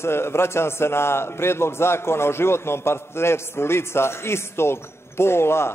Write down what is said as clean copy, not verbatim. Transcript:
Vraćam se na Prijedlog zakona o životnom partnerstvu lica istog pola.